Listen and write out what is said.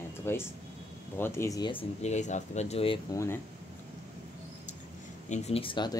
तो गाइस बहुत ईजी है। सिंपली गाइस आपके पास जो ये फ़ोन है इन्फिनिक्स का, तो